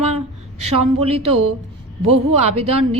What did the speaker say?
সম্বলিত বহু আবেদন।